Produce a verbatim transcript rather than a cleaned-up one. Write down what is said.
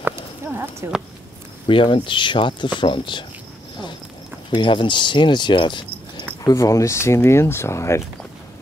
You don't have to. We haven't shot the front. Oh. We haven't seen it yet. We've only seen the inside.